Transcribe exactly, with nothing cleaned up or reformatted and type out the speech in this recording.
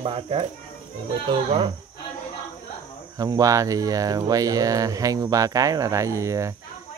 Ba cái quay tươi quá. Ừ. Hôm qua thì quay hai mươi ba cái là tại vì.